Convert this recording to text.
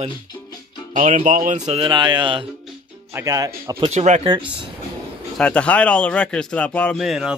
I went and bought one. So then I put your records. So I had to hide all the records because I brought them in. I was